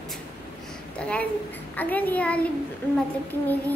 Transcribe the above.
तो गाइस अगर ये वाली मतलब कि मेरी।